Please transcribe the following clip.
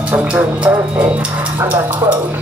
During Thursday, and I quote,